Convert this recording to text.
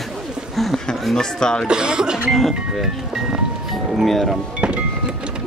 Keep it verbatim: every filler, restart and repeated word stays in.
Nostalgia. Wiesz, umieram.